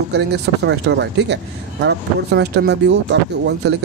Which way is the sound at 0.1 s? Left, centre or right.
Right.